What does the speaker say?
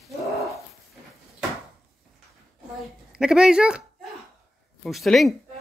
Lekker bezig? Ja. Woesteling.